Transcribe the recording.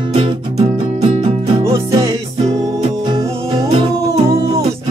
O si Jesus.